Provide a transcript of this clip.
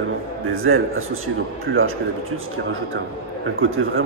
Des ailes associées donc plus larges que d'habitude, ce qui rajoute un côté vraiment